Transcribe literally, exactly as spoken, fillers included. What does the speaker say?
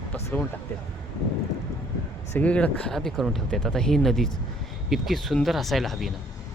पसरवून टाकतात, सगळीकडे खराबी करून ठेवतात. आता ही नदीच इतकी सुंदर असायला हवी ना.